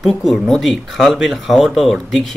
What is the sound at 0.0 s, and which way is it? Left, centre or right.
Speech, centre.